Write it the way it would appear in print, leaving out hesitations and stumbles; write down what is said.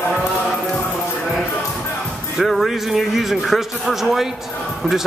Is there a reason you're using Christopher's weight? I'm just